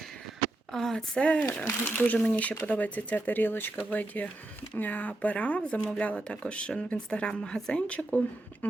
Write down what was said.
А це дуже мені ще подобається ця тарілочка в виді пера. Замовляла також в інстаграм-магазинчику.